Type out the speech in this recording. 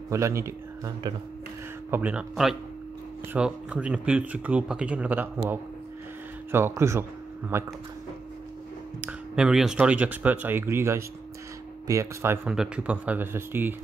Will I need it? I don't know. Probably not. Alright, so it comes in a pretty cool packaging. Look at that. Wow. So Crucial Micron. Memory and storage experts, I agree guys. BX500 2.5 SSD.